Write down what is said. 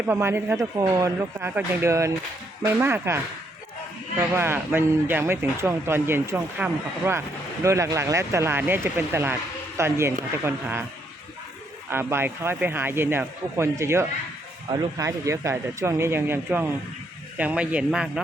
ประมาณนี้นะคะทุกคนลูกค้าก็ยังเดินไม่มากค่ะ เพราะว่ามันยังไม่ถึงช่วงตอนเย็นช่วงค่ำค่ะเพราะว่าโดยหลักๆ แล้วตลาดเนี่ยจะเป็นตลาดตอนเย็นค่ะทุกคนค่ะ บ่ายค่อยไปหาเย็นเนี่ยผู้คนจะเยอะ ลูกค้าจะเยอะค่ะแต่ช่วงนี้ยังช่วง ยังไม่เย็นมากเนาะ